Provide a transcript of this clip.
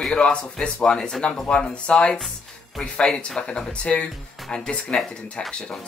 What you're going to ask for this one is a number 1 on the sides, probably faded to like a number 2, and disconnected and textured on